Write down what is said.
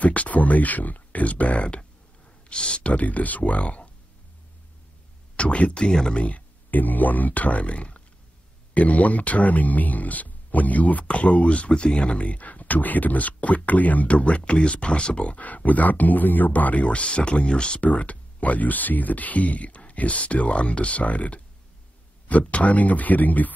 Fixed formation is bad. Study this well. To hit the enemy in one timing. In one timing means when you have closed with the enemy, to hit him as quickly and directly as possible, without moving your body or settling your spirit, while you see that he is still undecided. The timing of hitting before